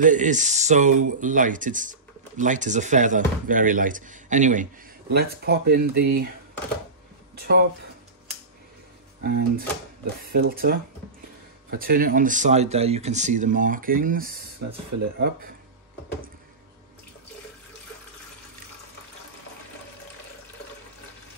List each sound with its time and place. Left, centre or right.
0.0 s speech: right
7.3 s speech: right
9.2 s speech: right